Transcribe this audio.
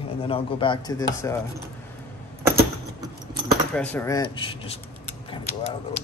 And then I'll go back to this crescent wrench, just kind of go out a little.